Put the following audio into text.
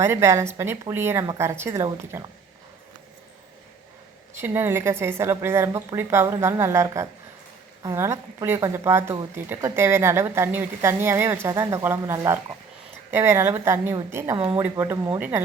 மாதிரி பேலன்ஸ் பண்ணி புளியை நம்ம கரைச்சி இதில் ஊற்றிக்கணும். சின்ன நெல்லிக்காய் சைஸ் அளவு புளி தான், ரொம்ப புளிப்பாகவும் இருந்தாலும் நல்லா இருக்காது. அதனால் புளியை கொஞ்சம் பார்த்து ஊற்றிட்டு தேவையான அளவு தண்ணி ஊற்றி, தண்ணியாகவே வச்சா தான் இந்த குழம்பு நல்லாயிருக்கும். தேவையான அளவு தண்ணி ஊற்றி நம்ம மூடி போட்டு மூடி நல்லா.